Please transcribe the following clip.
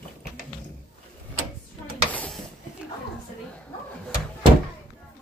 It's 20 minutes. It's in Kansas City.